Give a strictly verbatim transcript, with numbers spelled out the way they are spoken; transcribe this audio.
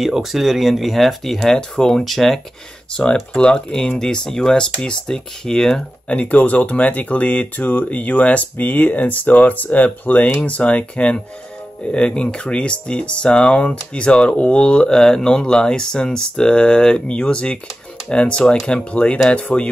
Auxiliary, and we have the headphone jack. So I plug in this U S B stick here and it goes automatically to U S B and starts uh, playing, so I can uh, increase the sound. These are all uh, non-licensed uh, music, and so I can play that for you.